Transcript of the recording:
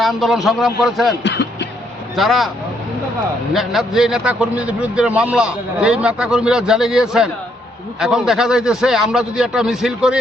আন্দোলন সংগ্রাম করেছেন, যারা যে নেতা কর্মীদের বিরুদ্ধে মামলা, যেই নেতা কর্মীরা জেলে গিয়েছেন, এখন দেখা যাইতেছে আমরা যদি একটা মিছিল করি।